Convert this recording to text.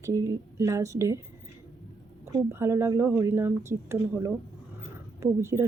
কি last day. খুব ভালো লাগলো, হরিনাম কীর্তন হলো, প্রভুজিরা।